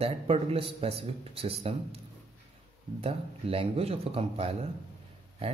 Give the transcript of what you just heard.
That particular specific system, the language of a compiler and